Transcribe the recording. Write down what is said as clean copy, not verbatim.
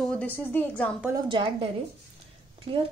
So this is the example of jagged array. Clear?